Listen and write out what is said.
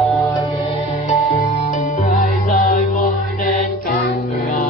In Christ I'm more than conqueror.